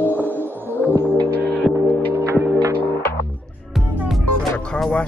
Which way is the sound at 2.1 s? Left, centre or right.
Right.